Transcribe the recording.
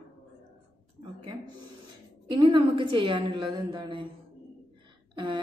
Okay, ഇനി നമുക്ക് ചെയ്യാനുള്ളത് എന്താണ്?